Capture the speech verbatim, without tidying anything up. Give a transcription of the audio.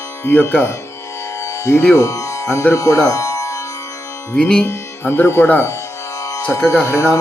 ఈ యొక్క వీడియో అందరూ కూడా విని అందరూ కూడా చక్కగా హరినామ.